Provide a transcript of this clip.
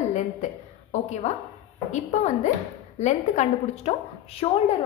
Length. ஓகேவா? இப்போ வந்து லென்த்து கண்டுபிடிச்சிட்டோம். ஷோல்டர்.